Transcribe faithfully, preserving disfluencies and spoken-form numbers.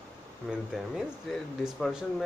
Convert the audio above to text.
मिलते हैं। Means dispersion में।